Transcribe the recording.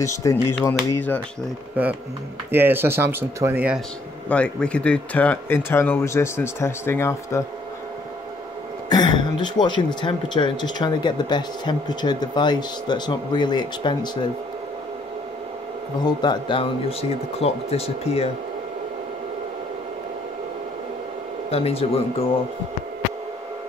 Just didn't use one of these actually, but yeah, it's a Samsung 20S. Like, we could do internal resistance testing after. I'm just watching the temperature and just trying to get the best temperature device that's not really expensive. If I hold that down, you'll see the clock disappear. That means it won't go off.